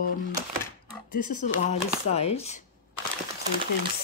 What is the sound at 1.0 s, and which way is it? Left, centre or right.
Speech, left.